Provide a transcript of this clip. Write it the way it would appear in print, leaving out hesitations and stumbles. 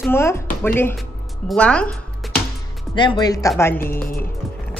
Semua boleh buang dan boleh letak balik.